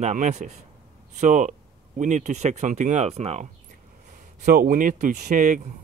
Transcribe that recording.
That message. So we need to check something else now. So we need to check.